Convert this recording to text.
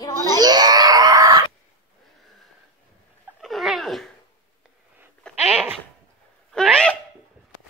Yeah!